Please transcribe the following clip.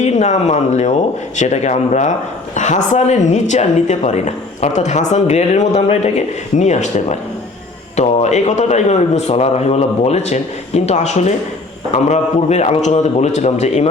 না মানলেও সেটাকে আমরা হাসানের নিচে আর নিতে পারি না, অর্থাৎ হাসান গ্রেডের মধ্যে আমরা এটাকে নিয়ে আসতে পারি। তো এই কথাটা ইমাম ইবনে সালাহ রাহিমাহুল্লাহ বলেছেন, কিন্তু আসলে আমরা পূর্বের আলোচনাতে বলেছিলাম যে ইমাম